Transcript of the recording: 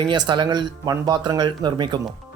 തുടങ്ങിയ സ്ഥലങ്ങളിൽ മൺപാത്രങ്ങൾ നിർമ്മിക്കുന്നു.